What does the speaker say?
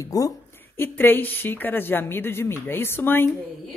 E 3 xícaras de amido de milho. É isso, mãe? É.